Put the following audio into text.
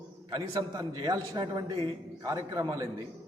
కనీసం తను చేయాల్సినటువంటి కార్యక్రమాలు ఏంది?